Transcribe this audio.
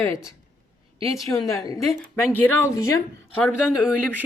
Evet. İleti gönderildi. Ben geri al diyeceğim. Harbiden de öyle bir şey.